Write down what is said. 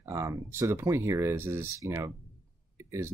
So the point here is